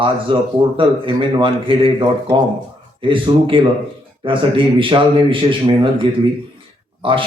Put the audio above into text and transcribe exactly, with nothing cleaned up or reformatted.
आज portal M N Wankhede dot com हे सुरू केलं, त्यासाठी विशालने विशेष मेहनत घेतली. आशिष.